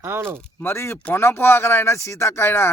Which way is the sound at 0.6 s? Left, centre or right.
Left.